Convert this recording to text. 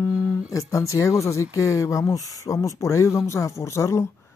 Están ciegos, así que vamos por ellos, vamos a forzarlo.